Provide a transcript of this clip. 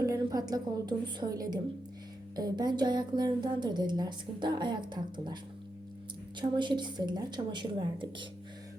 Patlak olduğunu söyledim. Bence ayaklarındandır dediler. Sıkıntı, ayak taktılar. Çamaşır istediler. Çamaşır verdik.